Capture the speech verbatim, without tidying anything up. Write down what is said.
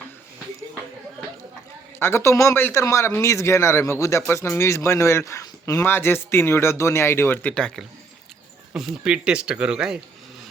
अगं, तो मोबाईल तर मला मीच घेणार आहे. मग उद्यापासून मीच बनवेल, माझेच तीन व्हिडिओ दोन्ही आय डीवरती टाकेल. पीठ टेस्ट करू काय?